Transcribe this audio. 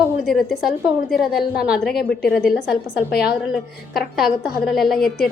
ಉಳಿದಿರುತ್ತೆ. ಸ್ವಲ್ಪ ಉಳ್ದಿರೋದೆಲ್ಲ ನಾನು ಅದ್ರಾಗೆ ಬಿಟ್ಟಿರೋದಿಲ್ಲ. ಸ್ವಲ್ಪ ಸ್ವಲ್ಪ ಯಾವುದ್ರಲ್ಲಿ ಕರೆಕ್ಟ್ ಆಗುತ್ತೋ ಅದರಲ್ಲೆಲ್ಲ.